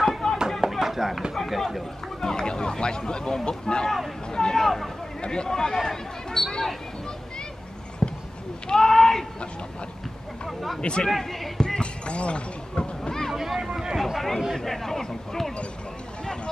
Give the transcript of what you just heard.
Next time, don't forget it, you. Yeah, get all your flights. We've got everyone booked now. Have you? Have you? That's not bad. Is it? Oh.